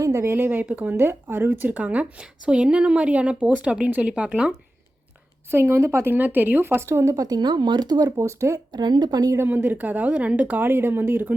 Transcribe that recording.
இந்த வேலைவாய்ப்புக்கு வந்து அறிவிச்சிருக்காங்க. ஸோ என்னென்ன மாதிரியான போஸ்ட் அப்படின்னு சொல்லி பார்க்கலாம். ஸோ இங்கே வந்து பார்த்திங்கன்னா தெரியும். ஃபஸ்ட்டு வந்து பார்த்திங்கன்னா மருத்துவர் போஸ்ட்டு 2 பணியிடம் வந்து இருக்குது. அதாவது 2 காலி இடம் வந்து இருக்குன்னு.